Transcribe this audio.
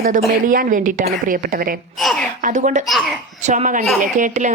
മെലിയാൻ വേണ്ടിയിട്ടാണ് പ്രിയപ്പെട്ടവരെ. അതുകൊണ്ട് ചുമ കണ്ടില്ലേ, കേട്ടില്ലേ?